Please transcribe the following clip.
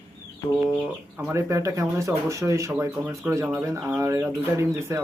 তো আমার এই পেয়ারটা কেমন হয়েছে অবশ্যই সবাই কমেন্টস করে জানাবেন। আর এরা দুইটা ডিম দিছে।